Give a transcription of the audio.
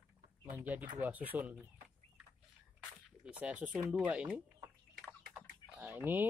menjadi dua susun. Jadi saya susun dua ini. Nah, ini.